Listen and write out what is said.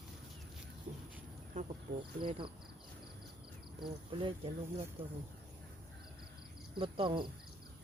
เฮาก็ปลูกไปเลยเนาะ ปลูกไปเลยจะหลุมละต้น บ่ต้อง